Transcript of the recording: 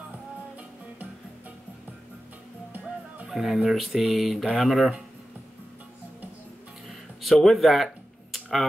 And then there's the diameter. So with that,